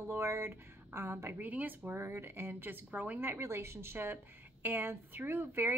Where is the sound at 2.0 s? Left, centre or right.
Right.